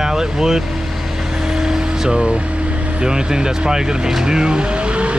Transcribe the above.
Pallet wood. So the only thing that's probably going to be new